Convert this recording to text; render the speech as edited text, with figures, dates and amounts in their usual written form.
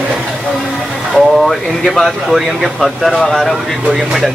और इनके पास एक्वेरियम के पत्थर वगैरह वो जो एक्वेरियम में डलते।